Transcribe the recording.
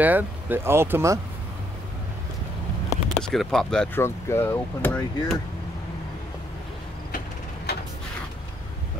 The Altima. Just gonna pop that trunk open right here.